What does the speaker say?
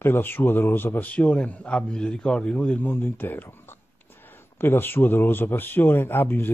Per la sua dolorosa passione, abbi misericordia di noi e del mondo intero. Per la sua dolorosa passione, abbi misericordia.